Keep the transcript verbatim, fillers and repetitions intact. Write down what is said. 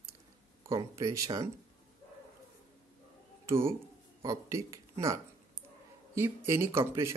Compression to optic nerve. If any compression.